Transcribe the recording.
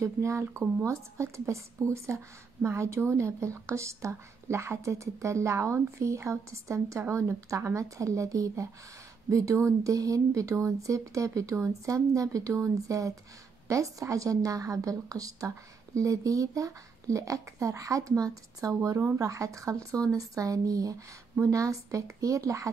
جبنا لكم وصفة بسبوسة معجونة بالقشطة لحتى تتدلعون فيها وتستمتعون بطعمتها اللذيذة، بدون دهن، بدون زبدة، بدون سمنة، بدون زيت، بس عجناها بالقشطة. لذيذة لأكثر حد ما تتصورون، راح تخلصون الصينية، مناسبة كثير لحتى.